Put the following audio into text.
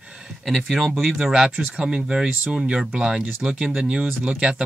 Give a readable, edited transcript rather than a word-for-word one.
And if you don't believe the rapture's coming very soon, you're blind. Just look in the news, look at the